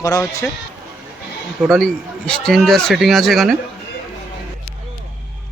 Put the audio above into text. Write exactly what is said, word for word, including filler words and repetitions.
করা হচ্ছে। Totally stranger setting আছে এখানে।